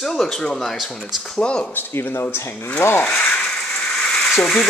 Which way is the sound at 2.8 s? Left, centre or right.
Left.